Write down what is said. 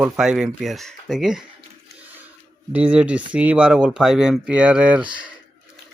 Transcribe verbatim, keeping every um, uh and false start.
Volt five ampere. দেখি, DJD C বারো volt five এম্পিয়ারের।